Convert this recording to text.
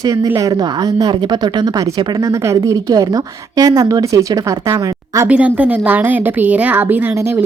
ചെന്നില്ലായിരുന്നു. അതൊന്ന് അറിഞ്ഞപ്പോൾ തൊട്ടൊന്ന് പരിചയപ്പെടണമെന്ന് കരുതിയിരിക്കുമായിരുന്നു. ഞാൻ നന്ദുവിന്റെ ചേച്ചിയുടെ ഭർത്താവാണ്. അഭിനന്ദൻ എന്നാണ് എന്റെ പേര്. അഭിനാണെന്നെ.